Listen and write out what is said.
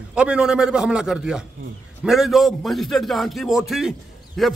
अब इन्होंने मेरे पे हमला कर दिया। मेरे जो मजिस्ट्रेट जांच की वो थी, ये।